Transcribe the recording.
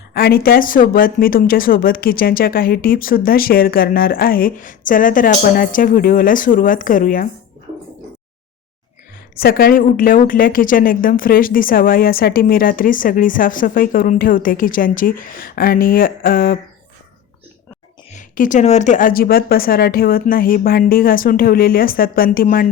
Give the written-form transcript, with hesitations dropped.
आणि त्याचसोबत मी तुमच्यासोबत किचनच्या काही टिप्ससुद्धा शेअर करणार आहे. चला तर आपण आजच्या व्हिडिओला सुरुवात करूया. सकाळी उठल्या उठल्या किचन एकदम फ्रेश दिसावा यासाठी मी रात्री सगळी साफसफाई करून ठेवते किचनची आणि किचनवरती अजिबात पसारा ठेवत नाही. भांडी घासून ठेवलेली असतात, पण ती.